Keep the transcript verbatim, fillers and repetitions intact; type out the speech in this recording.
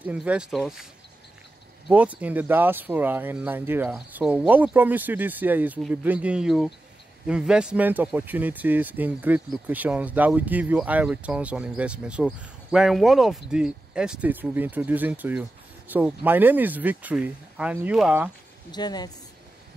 Investors, both in the diaspora and Nigeria. So what we promise you this year is we'll be bringing you investment opportunities in great locations that will give you high returns on investment. So we're in one of the estates we'll be introducing to you. So my name is Victory, and you are? Janet.